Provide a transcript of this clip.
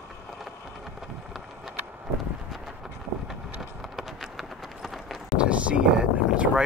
To see it, but it's right.